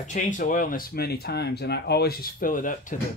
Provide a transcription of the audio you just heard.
I've changed the oil in this many times, and I always just fill it up to the